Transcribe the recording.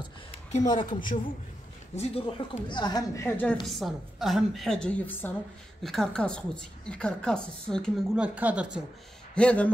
كيما راكم تشوفوا. نزيدو نروح لكم لأهم حاجة في الصالون، اهم حاجة هي في الصالون ال carcasse خوتي، ال carcasse كيما نقولوا الكادر تاعو هذا.